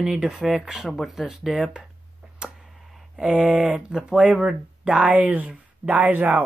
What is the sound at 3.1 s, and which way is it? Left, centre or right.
Speech, centre.